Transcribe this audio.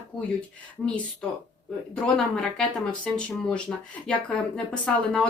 Атакують місто дронами, ракетами, всім, чим можна. Як писали на